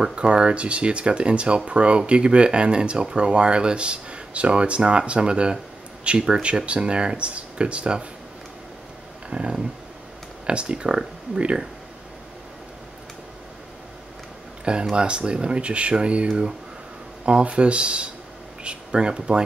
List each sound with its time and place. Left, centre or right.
0.1 s speech: right
9.3 s a sound: right
10.4 s speech: right
14.6 s speech: right